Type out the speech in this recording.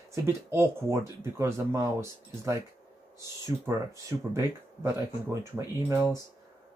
It's a bit awkward because the mouse is like super, super big, but I can go into my emails.